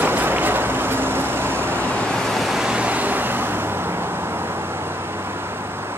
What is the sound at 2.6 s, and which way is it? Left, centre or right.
Vehicle, centre.